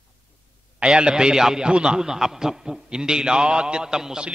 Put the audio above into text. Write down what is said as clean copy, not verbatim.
അയാളുടെ പേര് അപ്പു. അപ്പു ഇന്ത്യയിൽ ആദ്യത്തെ മുസ്ലിം.